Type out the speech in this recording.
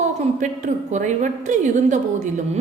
பெற்று குறைவற்று இருந்த போதிலும்.